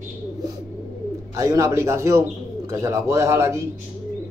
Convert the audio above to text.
Hay una aplicación que se las voy a dejar aquí.